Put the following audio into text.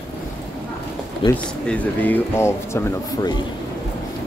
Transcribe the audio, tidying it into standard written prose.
This is a view of Terminal 3.